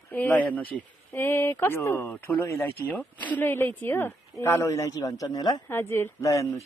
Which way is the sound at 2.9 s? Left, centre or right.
Left.